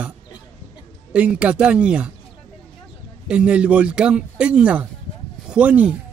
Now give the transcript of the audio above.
En Catania, en el volcán Etna, Juani.